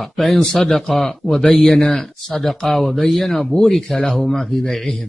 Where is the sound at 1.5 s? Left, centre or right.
Left.